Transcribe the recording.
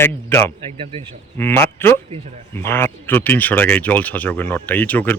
একদম। একদম 300। মাত্র 300 টাকা। মাত্র 300 টাকা এই জলসা চোখের নটটা। এই চোখের।